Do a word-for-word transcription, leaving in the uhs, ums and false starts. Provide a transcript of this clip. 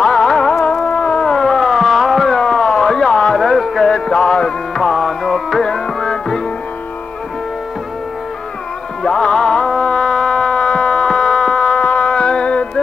यार के मानो प्रेम की याद।